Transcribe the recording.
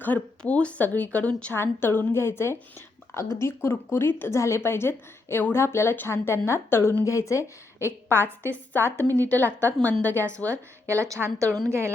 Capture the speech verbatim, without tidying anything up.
खरपूस सगळीकडून छान तळून घ्यायचं आहे. अगदी कुरकुरीत झाले पाहिजेत एवढं आपल्याला छान त्यांना तळून घ्यायचं आहे. एक पाच ते सात मिनिटं लागतात मंद गॅसवर याला छान तळून घ्यायला.